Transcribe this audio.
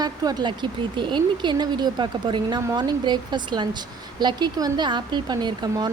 Back to at Lucky Preethi. இன்றைக்கி என்ன video பார்க்க போகிறீங்கன்னா, morning breakfast lunch. லக்கிக்கு வந்து ஆப்பிள் பண்ணியிருக்கேன்.